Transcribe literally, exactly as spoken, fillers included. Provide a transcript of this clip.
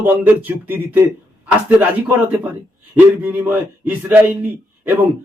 বন্ধের চুক্তি দিতে আসতে রাজি করাতে পারে। এর বিনিময়ে ইসরায়েলি এবং